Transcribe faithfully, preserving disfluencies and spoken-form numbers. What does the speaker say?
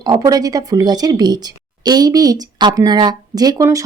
অপরাজিতা ফুল গাছের বীজ। এই বীজ আপনারা যে কোনো।